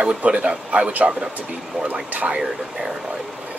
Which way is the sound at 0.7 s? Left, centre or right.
Right.